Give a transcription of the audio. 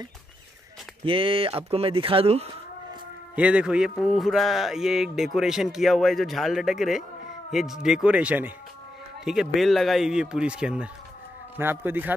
ये आपको मैं दिखा दूँ, ये देखो, ये पूरा ये एक डेकोरेशन किया हुआ है, जो झाड़ लटक रहे ये डेकोरेशन है, ठीक है। बेल लगाई हुई है पूरी इसके अंदर, मैं आपको दिखा।